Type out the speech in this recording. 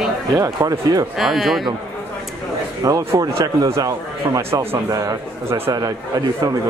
Yeah, quite a few. I enjoyed them. I look forward to checking those out for myself someday. As I said, I do filming.